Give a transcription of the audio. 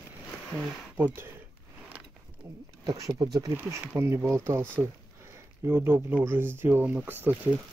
Так, чтобы закрепить, чтобы он не болтался. И удобно уже сделано, кстати.